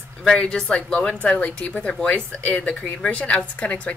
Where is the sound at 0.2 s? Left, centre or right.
Centre.